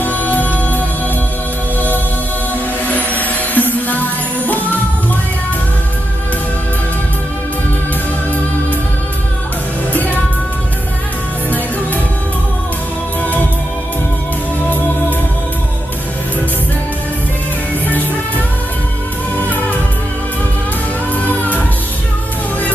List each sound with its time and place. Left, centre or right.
0.0 s music: left
2.5 s music: left
17.8 s music: left
21.1 s music: left